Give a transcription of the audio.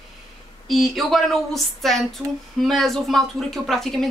E eu agora não o uso tanto, mas houve uma altura que eu praticamente